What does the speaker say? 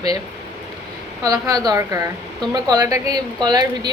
কলা খাওয়া দরকার। তোমরা কলার ভিডিও।